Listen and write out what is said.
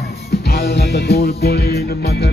I love the cool.